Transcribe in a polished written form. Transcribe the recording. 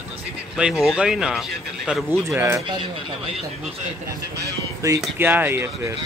भाई होगा ही ना, तरबूज है। मोटा नहीं होता भाई, तरबूज का इतना मोटा नहीं होता। तो ये क्या है ये फिर?